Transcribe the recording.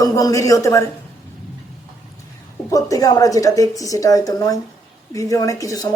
গম্ভীরই হতে পারে। উপর থেকে আমরা যেটা দেখছি সেটা হয়তো নয়, ভিতরে অনেক কিছু।